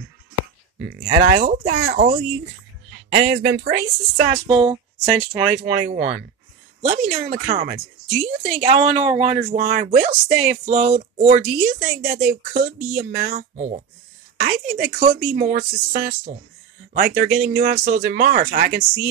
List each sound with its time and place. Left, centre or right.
0.7 s speech: right
4.5 s speech: right